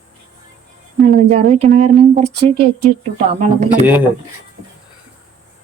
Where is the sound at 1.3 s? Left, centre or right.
Centre.